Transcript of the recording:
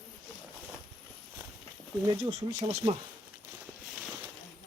İmece usulü çalışma.